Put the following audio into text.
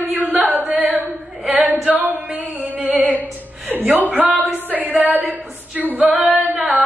You love them and don't mean it. You'll probably say that it was juvenile.